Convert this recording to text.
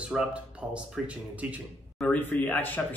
Disrupt Paul's preaching and teaching. I'm going to read for you Acts chapter